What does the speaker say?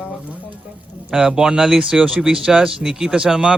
Barnali Shreyasi Biswas, Nikita Sharma,